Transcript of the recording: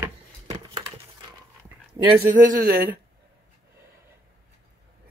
Yeah, so this is it.